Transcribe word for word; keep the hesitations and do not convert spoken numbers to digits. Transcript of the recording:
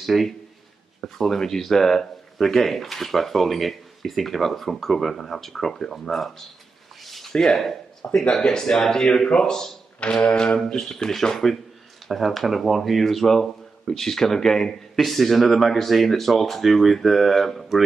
See, the full image is there. But again, just by folding it, you're thinking about the front cover and how to crop it on that. So yeah, I think that gets the idea across. Um, just to finish off with, I have kind of one here as well, which is kind of again, this is another magazine that's all to do with uh,